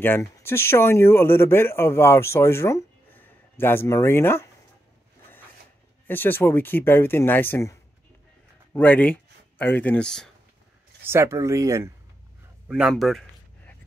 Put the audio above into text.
Again, just showing you a little bit of our storage room. That's Marina. It's just where we keep everything nice and ready. Everything is separately and numbered.